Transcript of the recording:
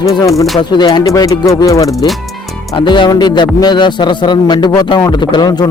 వేసామనుకుంటే పసుపు యాంటీబయాటిక్గా ఉపయోగపడుద్ది. అంతేకాకుండా ఈ దెబ్బ మీద సరసరని మండిపోతూ ఉంటుంది. పిల్లల్ని చూడండి.